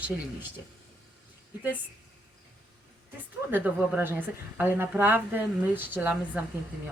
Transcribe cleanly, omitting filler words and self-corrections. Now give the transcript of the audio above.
Strzeliliście. I to jest trudne do wyobrażenia sobie, ale naprawdę my strzelamy z zamkniętymi.